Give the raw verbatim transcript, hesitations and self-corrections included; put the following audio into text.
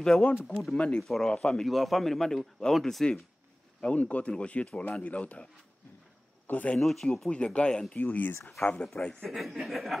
If I want good money for our family, if our family money I want to save, I wouldn't go to negotiate for land without her. Because I know she will push the guy until he is half the price.